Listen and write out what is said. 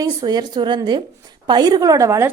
சுரந்து பயிர்களோட வளர்ச்சி.